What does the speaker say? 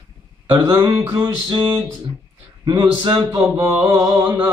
Erdhën krushqit, nuse po bona.